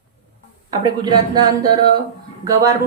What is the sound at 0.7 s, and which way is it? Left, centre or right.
Speech, centre.